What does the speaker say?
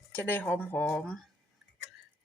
จะได้หอมๆ